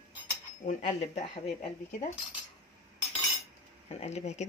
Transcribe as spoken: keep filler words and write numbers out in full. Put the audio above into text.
ونقلب بقى حبايب قلبي كده، هنقلبها كده.